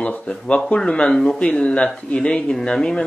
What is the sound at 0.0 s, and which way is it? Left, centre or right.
Speech, left.